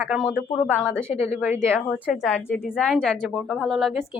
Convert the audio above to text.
ঢাকার মধ্যে পুরো বাংলাদেশে ডেলিভারি দেওয়া হচ্ছে। যার যে ডিজাইন, যার যে বোরকা ভালো লাগে, স্ক্রিন।